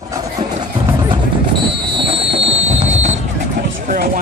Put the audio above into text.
This girl.